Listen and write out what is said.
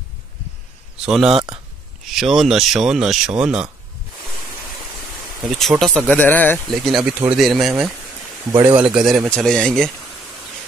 सोना सोना सोना सोना। अभी छोटा सा गधेरा है, लेकिन अभी थोड़ी देर में हमें बड़े वाले गधेरे में चले जाएंगे।